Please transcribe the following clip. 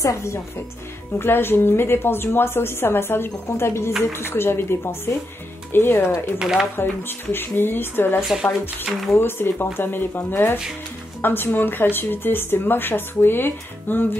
Servi en fait. Donc là j'ai mis mes dépenses du mois, ça aussi ça m'a servi pour comptabiliser tout ce que j'avais dépensé. Et voilà, après une petite wishlist, là ça parlait de Fimo, c'était les pains entamés, les pains neufs. Un petit moment de créativité, c'était moche à souhait. Mon